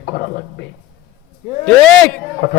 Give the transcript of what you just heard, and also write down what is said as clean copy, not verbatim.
করা লাগবে। ঠিক। কথা।